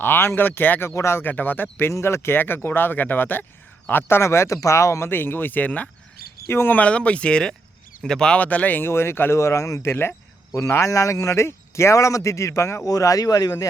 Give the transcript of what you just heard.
ஆண்களை கேட்கக்கூடாத கெட்ட வார்த்தை, பெண்களை கேட்கக்கூடாத கெட்ட வார்த்தை. அத்தனை பேர்த்து பாவம் வந்து எங்கே போய் சேருனா இவங்க மேலே தான் போய் சேரும். இந்த பாவத்தெல்லாம் எங்கே போய் கழுவுறாங்கன்னு தெரியல. ஒரு 4 நாளைக்கு முன்னாடி கேவலமாக திட்டியிருப்பாங்க. ஒரு அறிவாளி வந்து.